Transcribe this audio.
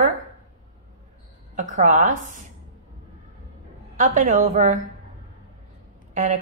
Across, up and over, and